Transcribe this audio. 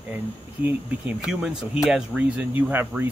And he became human, so he has reason, you have reason.